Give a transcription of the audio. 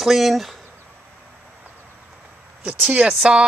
Clean the TSI.